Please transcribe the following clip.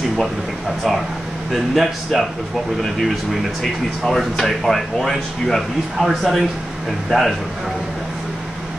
What the different cuts are. The next step is what we're going to do is we're going to take these colors and say, all right, orange, you have these power settings, and that is what determines the depth.